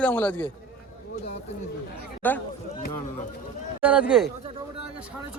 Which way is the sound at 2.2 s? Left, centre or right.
Centre.